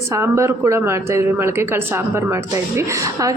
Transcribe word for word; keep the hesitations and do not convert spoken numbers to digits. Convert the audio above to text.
ಸಾಂಬಾರು ಕೂಡ ಮಾಡ್ತಾಯಿದ್ವಿ, ಮೊಳಕೆ ಕಾಳು ಸಾಂಬಾರು ಮಾಡ್ತಾಯಿದ್ವಿ. ಹಾಗೆ.